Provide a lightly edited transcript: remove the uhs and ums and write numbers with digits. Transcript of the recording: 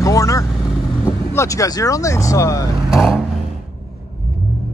Corner. Let you guys hear on the inside.